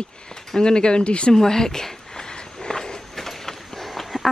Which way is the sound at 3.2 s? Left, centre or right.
Centre.